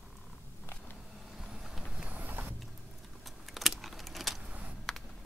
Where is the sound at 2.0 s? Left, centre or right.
Right.